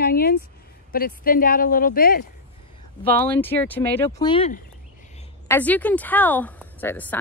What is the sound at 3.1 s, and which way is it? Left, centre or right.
Speech, centre.